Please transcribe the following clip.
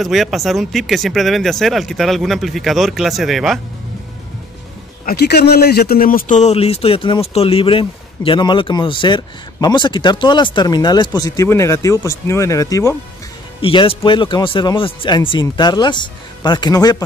Les voy a pasar un tip que siempre deben de hacer al quitar algún amplificador clase D, ¿va? Aquí, carnales, ya tenemos todo listo, ya tenemos todo libre. Ya nomás lo que vamos a hacer, vamos a quitar todas las terminales positivo y negativo, positivo y negativo. Y ya después lo que vamos a hacer, vamos a encintarlas para que no vaya a pasar.